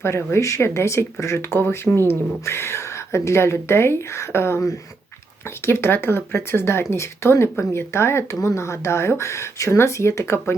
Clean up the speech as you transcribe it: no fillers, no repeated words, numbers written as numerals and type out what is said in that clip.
Перевищує 10 прожиткових мінімум для людей, які втратили працездатність. Хто не пам'ятає, тому нагадаю, що в нас є така поняття.